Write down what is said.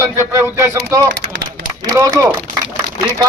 అని చెప్పే ఉద్దేశంతో ఈరోజు ఈ.